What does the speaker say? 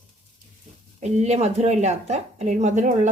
വലിയ മധുരമില്ലാത്ത അല്ലെങ്കിൽ മധുരമുള്ള.